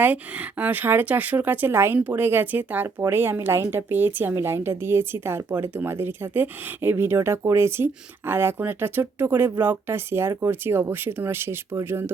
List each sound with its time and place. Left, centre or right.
0.0 s speech: centre